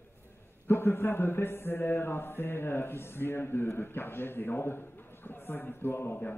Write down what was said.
Donc le frère de Bestseller, un frère, fils lui-même de Cargèse des Landes, qui compte 5 victoires l'an dernier.